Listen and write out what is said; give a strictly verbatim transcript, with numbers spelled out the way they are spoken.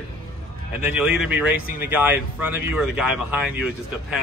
And then you'll either be racing the guy in front of you or the guy behind you. It just depends.